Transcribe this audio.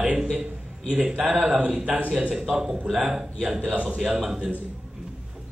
Y de cara a la militancia del sector popular y ante la sociedad mantense.